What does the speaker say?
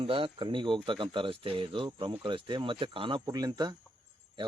ಕರ್ಣಿಗೆ ಹೋಗ್ತಕ್ಕಂಥ ರಸ್ತೆ ಇದು ಪ್ರಮುಖ ರಸ್ತೆ. ಮತ್ತು ಖಾನಾಪುರ್ಲಿಂದ.